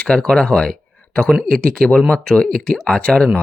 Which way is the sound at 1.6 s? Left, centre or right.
Centre.